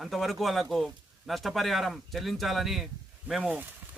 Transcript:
అంతవరకు వాళ్ళకు నష్టపరిహారం చెల్లించాలని మేము.